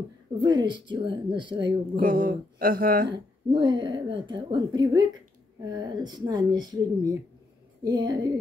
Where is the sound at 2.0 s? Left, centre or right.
Right.